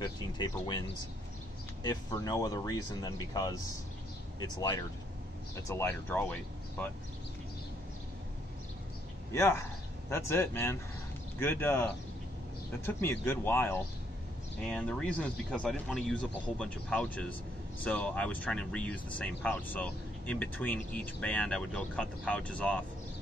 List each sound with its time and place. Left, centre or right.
0.0 s speech: centre
9.3 s speech: centre